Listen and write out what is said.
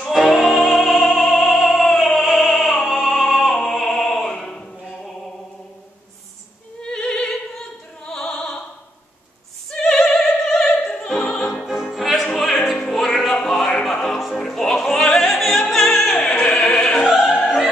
Si vedrà, si vedrà. E svolti pur la Barbara, per poco alle mie pene.